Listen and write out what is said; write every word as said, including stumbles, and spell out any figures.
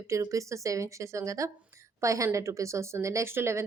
Fifty రూపీస్తో savings చేసాం కదా, five hundred rupees వస్తుంది. Next eleven.